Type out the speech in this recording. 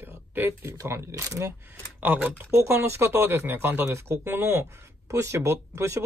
てあってっていう感じですね。あ、交換の仕方はですね、簡単です。ここのプッシュボ